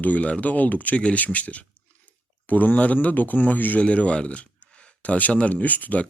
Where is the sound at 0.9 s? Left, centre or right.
Left.